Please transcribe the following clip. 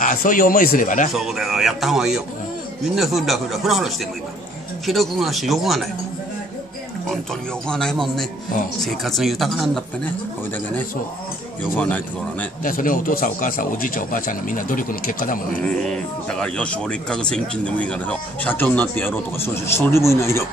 あ、そういう思いすればな。そうだよ、やった方がいいよ。みんなふらふらふらふらしても今気力がし欲がない。本当に欲がないもんね。生活が豊かなんだってね、これだけね。そう、欲がないってことはね。だからそれはお父さんお母さんおじいちゃんおばあちゃんのみんな努力の結果だもんね。だからよし、俺一ヶ月延賃でもいいからさ、社長になってやろうとか、そういう人一人もいないよ。